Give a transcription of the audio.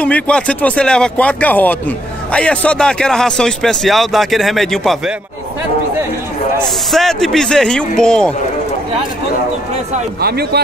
1.400 você leva 4 garrotes. Aí é só dar aquela ração especial, dar aquele remedinho pra verme. 7 bezerrinhos. 7 bezerrinhos bom. A